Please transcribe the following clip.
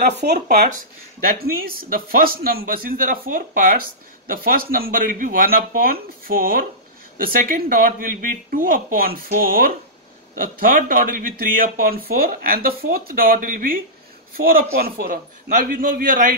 Are four parts. That means the first number, since there are four parts, the first number will be 1 upon 4, the second dot will be 2 upon 4, the third dot will be 3 upon 4, and the fourth dot will be 4 upon 4. Now we know we are